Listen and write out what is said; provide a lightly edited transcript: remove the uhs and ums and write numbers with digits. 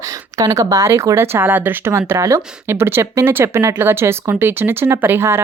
కనుక భార్య కూడా చాలా అదృష్టవంతురాలు. ఇప్పుడు చెప్పినట్లుగా చేసుకుంటూ ఈ చిన్న చిన్న పరిహారాలు.